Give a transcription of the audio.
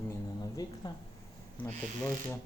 Замінено вікна на підлозі.